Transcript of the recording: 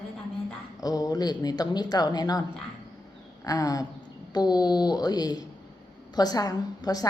เลยจ้ะแม่จ้ะ โอ้ เลขนี่ต้องมีเก้าแน่นอน จ้ะ ปู่ เอ้ย พ่อช่าง